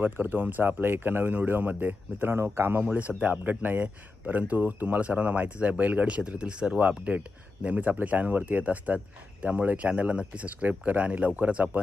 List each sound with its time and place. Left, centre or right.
0.0 s speech: right
2.8 s speech: right